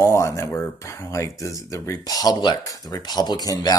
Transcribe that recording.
On, that we're like the Republican